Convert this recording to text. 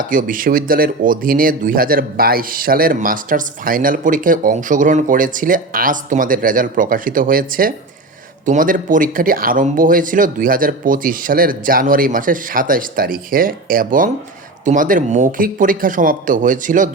জাতীয় বিশ্ববিদ্যালয়ের অধীনে 2022 সালের মাস্টার্স ফাইনাল পরীক্ষায় অংশগ্রহণ করেছিলে। আজ তোমাদের রেজাল্ট প্রকাশিত হয়েছে। তোমাদের পরীক্ষাটি আরম্ভ হয়েছিল 2025 সালের জানুয়ারি মাসের 27 তারিখে এবং তোমাদের মৌখিক পরীক্ষা সমাপ্ত হয়েছিল।